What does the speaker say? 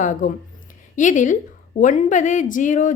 ஆகும். இதில் 9 0.